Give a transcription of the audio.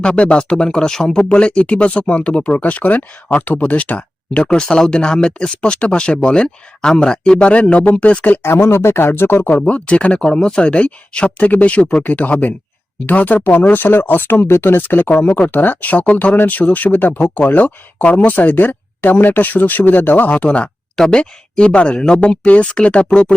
ভাবে বাস্তবায়ন করা সম্ভব বলে ইতিবাচক মন্তব্য প্রকাশ করেন অর্থ উপদেষ্টা। ডক্টর সালাউদ্দিন আহমেদ স্পষ্ট ভাষায় বলেন, আমরা এবারের নবম পে স্কেল এমনভাবে কার্যকর করব যেখানে কর্মচারীরাই সবথেকে বেশি উপকৃত হবেন। 2015 সালের অষ্টম বেতন স্কেলে কর্মকর্তারা সকল ধরনের সুযোগ সুবিধা ভোগ করলেও কর্মচারীদের তেমন একটা সুযোগ সুবিধা দেওয়া হতো না। তবে এবারের নবম পে স্কেলে তা পুরোপুরি।